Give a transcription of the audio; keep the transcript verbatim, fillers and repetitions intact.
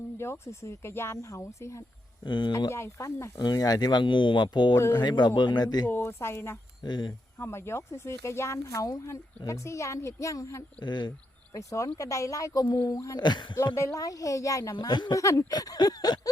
ยกซื่อๆกะยานเฮาสิหั่น เออ อันยายฟันน่ะ เออยายที่ว่างูมาโพนให้เราเบิ่งนะติ โพใส่นะ เออ เฮามายกซื่อๆกะยานเฮาหั่น เออ จักสิยานเฮ็ดหยังหั่น เออ ไปสอนก็ได้หลายกว่าหมู่หั่นเราได้หลายเฮยายน่ะมันมัน